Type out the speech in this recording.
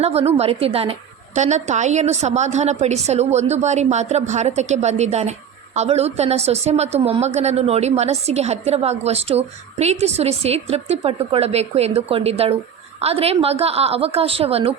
ಎಲ್ಲವನ್ನೂ ಮರೆತಿದ್ದಾನೆ. ತನ್ನ ತಾಯಿಯನ್ನು ಸಮಾಧಾನಪಡಿಸಲು ಒಂದು ಬಾರಿ ಮಾತ್ರ ಭಾರತಕ್ಕೆ ಬಂದಿದ್ದಾನೆ. ಅವಳು ತನ್ನ ಸೊಸೆ ಮತ್ತು ಮೊಮ್ಮಗನನ್ನು ನೋಡಿ ಮನಸ್ಸಿಗೆ ಹತ್ತಿರವಾಗುವಷ್ಟು ಪ್ರೀತಿ ಸುರಿಸಿ ತೃಪ್ತಿಪಟ್ಟುಕೊಳ್ಳಬೇಕು ಎಂದುಕೊಂಡಿದ್ದಳು. ಆದರೆ ಮಗ ಆ ಅವಕಾಶವನ್ನು.